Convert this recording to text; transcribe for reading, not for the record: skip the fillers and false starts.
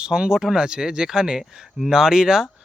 সংগঠন আছে যেখানে নারীরা।